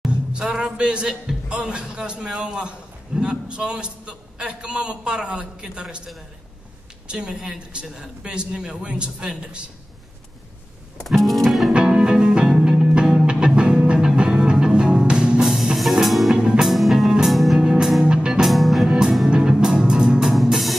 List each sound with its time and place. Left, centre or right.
0.1 s a sound: centre
0.7 s a man's voice: centre
7.1 s a man's voice: centre
11.1 s music: centre
11.7 s music: centre
12.5 s music: centre
15.5 s music: centre
17.6 s music: centre
18.4 s music: centre
18.9 s music: centre
20.2 s music: centre